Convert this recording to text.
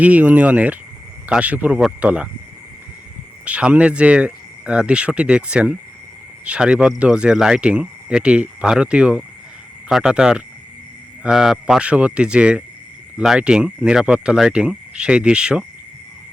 ইউনিয়নের কাশীপুর বটতলা। সামনে যে দৃশ্যটি দেখছেন, সারিবদ্ধ যে লাইটিং, এটি ভারতীয় কাঁটাতার পার্শ্ববর্তী যে লাইটিং, নিরাপত্তা লাইটিং, সেই দৃশ্য।